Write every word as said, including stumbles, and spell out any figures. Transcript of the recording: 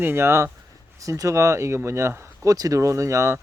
신초가 이게 뭐냐, 꽃이 들어오느냐.